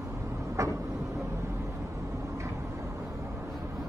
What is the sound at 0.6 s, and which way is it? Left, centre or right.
Vehicle, right.